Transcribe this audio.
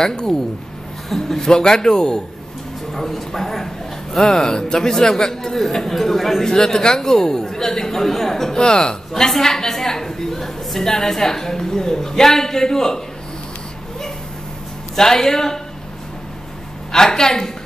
Ganggu. Sebab gaduh. So kahwin cepat lah. Ha, tapi sudah terganggu. Sudah terganggu. Ha. Nasihat, nasihat. Sedang nasihat. Yang kedua, saya akan